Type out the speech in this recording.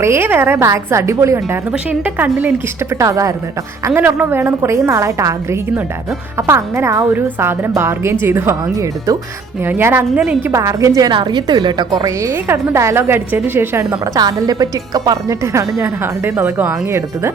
കുറേ വേറെ ബാഗ്സ് അടിപൊളി ഉണ്ടായിരുന്നു. പക്ഷേ എന്റെ കണ്ണിൽ എനിക്ക് ഇഷ്ടപ്പെട്ട അതായിരുന്നു കേട്ടോ. അങ്ങനെ ഒരെണ്ണം വേണമെന്ന് കുറേ നാളായിട്ട് ആഗ്രഹിക്കുന്നുണ്ടായിരുന്നു. അപ്പോൾ അങ്ങനെ ആ ഒരു സാധനം ബാർഗെയിൻ ചെയ്ത് വാങ്ങിയെടുത്തു. ഞാൻ അങ്ങനെ എനിക്ക് ബാർഗെയിൻ ചെയ്യാൻ അറിയത്തുമില്ല കേട്ടോ. കുറേ കടന്ന് ഡയലോഗ് അടിച്ചതിന് ശേഷമാണ് നമ്മുടെ ചാനലിനെ പറ്റിയൊക്കെ പറഞ്ഞിട്ടാണ് ഞാൻ ആളുടെ നിന്ന് അതൊക്കെ വാങ്ങിയെടുത്തത്.